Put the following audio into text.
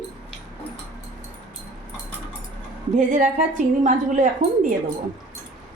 ভেজে রাখা চিংড়ি মাছগুলো এখন দিয়ে দেবো।